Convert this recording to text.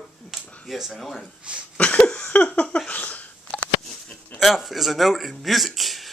Yes, I know. F is a note in music.